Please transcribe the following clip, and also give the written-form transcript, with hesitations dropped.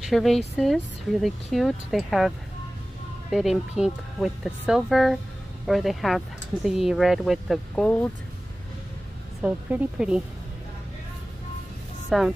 Vases, really cute. They have it in pink with the silver, or they have the red with the gold. So pretty, pretty. Some